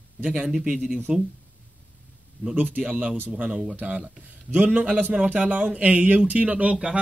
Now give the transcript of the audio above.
Jaka anndi piiji ɗin fow no ɗofti Allahu subhanahu wa ta'ala. Jooni non Allah subhanahu wa ta'ala on en yewtiino ɗoo ka.